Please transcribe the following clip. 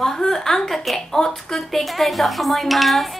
和風あんかけを作っていきたいと思います。